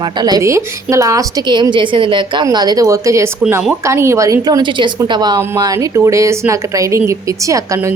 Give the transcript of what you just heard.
ఇది ఇంకా లాస్ట్కి ఏం చేసేది లేక ఇంకా అదైతే ఓకే చేసుకున్నాము. కానీ ఇంట్లో నుంచి చేసుకుంటావా అమ్మ అని 2 డేస్ నాకు ట్రైనింగ్ ఇప్పించి అక్కడ నుంచి.